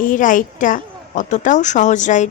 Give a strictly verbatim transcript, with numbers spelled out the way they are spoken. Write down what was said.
এই রাইডটা অতটাও সহজ রাইড।